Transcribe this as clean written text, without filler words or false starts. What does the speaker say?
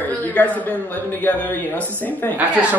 You guys have been living together, you know, it's the same thing. After so